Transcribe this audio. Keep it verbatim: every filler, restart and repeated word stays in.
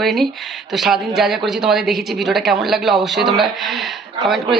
নিই। তো সারাদিন যা যা করেছি তোমাদের দেখেছি। ভিডিওটা কেমন লাগলো অবশ্যই তোমরা কমেন্ট করে।